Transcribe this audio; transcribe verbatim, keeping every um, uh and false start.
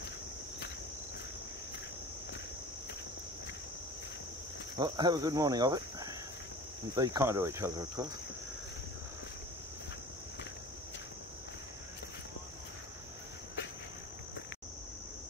Well, have a good morning of it. And be kind to each other, of course.